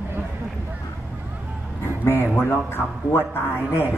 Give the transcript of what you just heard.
แม่หัวเราะขำกลัวตายแน่